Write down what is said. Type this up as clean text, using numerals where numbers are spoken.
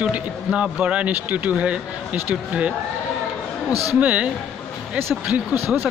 इतना बड़ा इंस्टीट्यूट है, उसमें ऐसे फ्री कोर्स हो सकता।